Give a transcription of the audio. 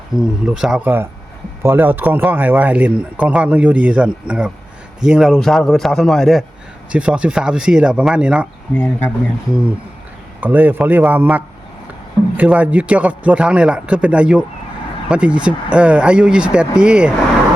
ลูกสาวก็ พอแล้วเอากองทองให้ว่าให้เล่นกองทองต้องอยู่ดีซั่นนะครับจริงแล้วลูกสาวก็เป็นสาวสาวน้อยเด้อ12 13 14แล้วประมาณนี้เนาะ แม่นครับแม่น ก็เลยพอเรียกว่ามัก คือว่าอยู่เกี่ยวกับรถถังนี่แหละคือเป็นอายุวันที่20อายุ28 ปี